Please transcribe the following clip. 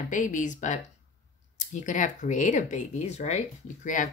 Babies, but you could have creative babies, right? You could have